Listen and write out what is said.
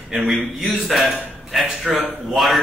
And we use that extra water.